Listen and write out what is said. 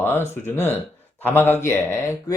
수준은 담아가기에 꽤.